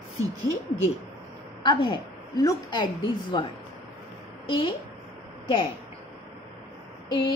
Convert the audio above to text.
सीखेंगे। अब है look at this word, a cat. A।